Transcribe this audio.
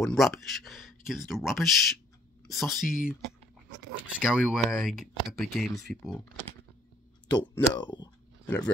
And rubbish. Because the rubbish, saucy, scallywag, Epic Games people don't know and are very